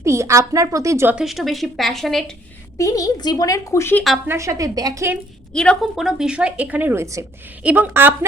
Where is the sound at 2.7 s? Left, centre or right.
Left.